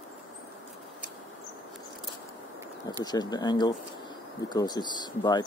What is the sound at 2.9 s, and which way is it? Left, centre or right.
Speech, centre.